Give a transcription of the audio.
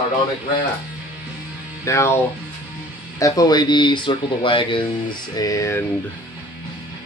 Sardonic Wrath. Now, FOAD, Circle the Wagons, and